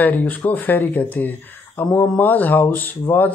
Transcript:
फेरी, उसको फेरी कहते हैं। Ammuamma's house was